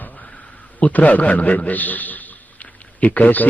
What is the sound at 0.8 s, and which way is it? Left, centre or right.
Speech, left.